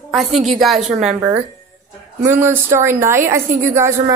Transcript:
I think you guys remember. Moonlit Starry Night, I think you guys remember.